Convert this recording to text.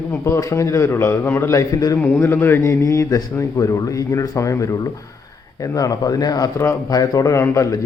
30 വർഷം കഴിഞ്ഞിട്ടേ വരുള്ളൂ. അത് നമ്മുടെ ലൈഫിന്റെ ഒരു മൂന്നിലൊന്ന് കഴിഞ്ഞ് ഇനി ഈ ദശ നിങ്ങൾക്ക് വരുള്ളൂ, ഇങ്ങനൊരു സമയം വരുള്ളൂ എന്നാണ്. അപ്പോൾ അതിനെ അത്ര ഭയത്തോടെ കാണണ്ടല്ലോ.